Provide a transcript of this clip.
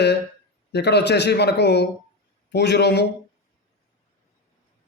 ఇక్కడ వచ్చేసి మనకు పూజ రూము.